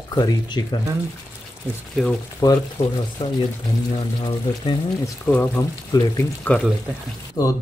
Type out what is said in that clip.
Curry chicken. इसके ऊपर थोड़ा सा ये धनिया डाल देते हैं। इसको अब हम प्लेटिंग कर लेते हैं। तो।